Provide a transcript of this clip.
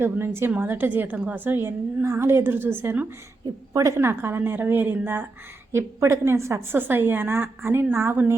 YouTube నుంచి మొదటి జీతం కోసం ఎన్నాళ్ళు ఎదురు చూశాను. ఇప్పటికి నా కల నెరవేరిందా, ఇప్పటికి నేను సక్సెస్ అయ్యానా అని నాకు.